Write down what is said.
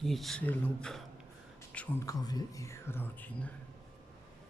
Lub członkowie ich rodzin.